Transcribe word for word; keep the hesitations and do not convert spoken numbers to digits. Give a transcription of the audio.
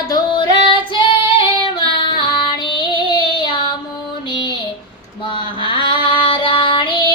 મધુર છે વાણી યમુને મહારાણી.